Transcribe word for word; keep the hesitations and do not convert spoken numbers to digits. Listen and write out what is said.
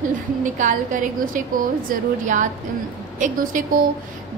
निकाल कर एक दूसरे को ज़रूर याद, एक दूसरे को।